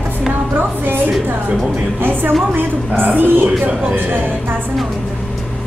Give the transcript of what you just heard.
Final, aproveita. Seu momento. É seu momento. Taça noiva, Desliga um pouco, é. Taça noiva.